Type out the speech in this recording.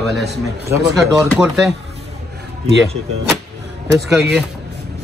वाले इसमें इसका डोर खोलते हैं, ये इसका ये।